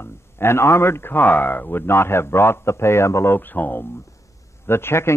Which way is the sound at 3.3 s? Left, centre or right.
Left.